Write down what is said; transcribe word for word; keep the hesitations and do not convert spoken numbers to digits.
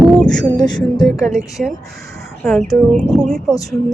খুব সুন্দর সুন্দর কালেকশন, তো খুবই পছন্দ।